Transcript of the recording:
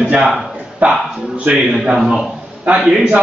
比较大，所以呢这样弄。那延长。